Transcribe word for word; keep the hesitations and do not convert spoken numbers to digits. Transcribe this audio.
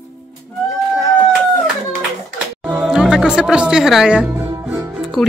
No, tak se prostě hraje.